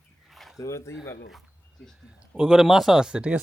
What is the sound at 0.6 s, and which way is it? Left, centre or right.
Speech, left.